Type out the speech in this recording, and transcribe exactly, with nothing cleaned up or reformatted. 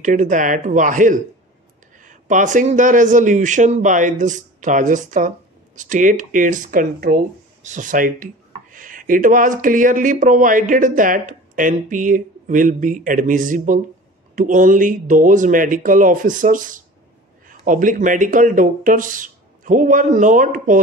That while passing the resolution by the Rajasthan State AIDS Control Society, it was clearly provided that N P A will be admissible to only those medical officers oblique medical doctors who were not